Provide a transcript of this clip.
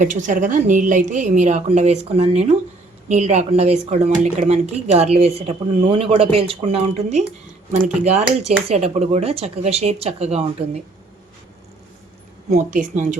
ఇక్కడ చూసారు కదా, నీళ్ళు అయితే ఏమీ రాకుండా వేసుకున్నాను నేను. నీళ్ళు రాకుండా వేసుకోవడం వల్ల ఇక్కడ మనకి గారెలు వేసేటప్పుడు నూనె కూడా పేల్చకుండా ఉంటుంది. మనకి గారెలు చేసేటప్పుడు కూడా చక్కగా షేప్ చక్కగా ఉంటుంది. మూత తీస్తున్నాను.